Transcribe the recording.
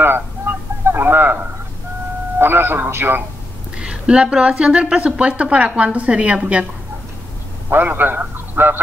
Una solución. ¿La aprobación del presupuesto para cuándo sería, Yaco? Bueno, la